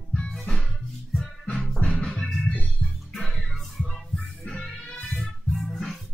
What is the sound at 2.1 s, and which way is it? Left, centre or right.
Organ, centre.